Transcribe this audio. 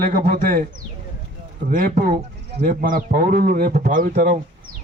లేకపోతే రేపు మన పౌరులు, రేపు భావితరం.